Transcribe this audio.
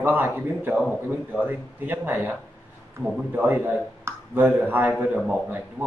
Có hai cái biến trở, một cái biến trở thứ nhất này á, một biến trở gì đây? VR2 VR1 này đúng không?